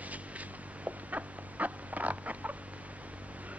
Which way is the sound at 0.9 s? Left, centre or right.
Right.